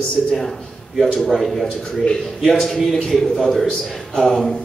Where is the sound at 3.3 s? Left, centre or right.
Centre.